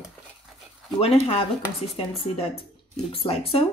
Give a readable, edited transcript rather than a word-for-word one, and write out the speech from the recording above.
You want to have a consistency that looks like so.